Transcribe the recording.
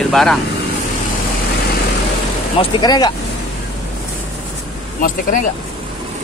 Barang. Mau stikernya nggak? Mau stikernya nggak?